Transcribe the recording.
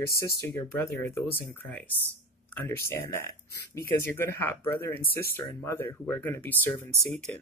Your sister, your brother are those in Christ. Understand that. Because you're going to have brother and sister and mother who are going to be serving Satan.